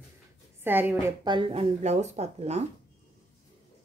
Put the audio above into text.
சாரியோடைய பல் and blouse பார்த்துடலாம்.